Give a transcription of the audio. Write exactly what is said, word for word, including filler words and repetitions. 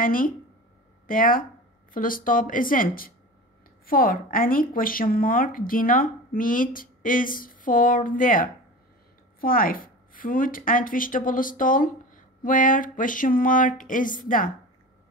Any there full stop isn't. Four. Any question mark dinner meat is for there. Five. Fruit and vegetable stall, where question mark is the.